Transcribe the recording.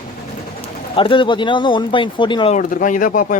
அடுத்தது பார்த்தீங்கன்னா வந்து 1.14 அளவு எடுத்திருக்கோம். இதை பார்ப்போம்.